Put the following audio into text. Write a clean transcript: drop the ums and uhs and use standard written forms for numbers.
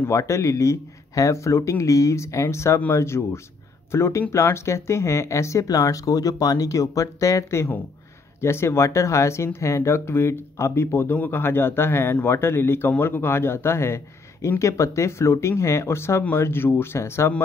Water lily have floating leaves and submerged roots. Floating plants कहते हैं ऐसे plants को जो पानी के ऊपर तैरते हों, जैसे वाटर हायासिंथ हैं, डक्टवीड आबी पौधों को कहा जाता है and water lily कंवल को कहा जाता है। इनके पत्ते फ्लोटिंग हैं और सबमर्ज रूट्स हैं।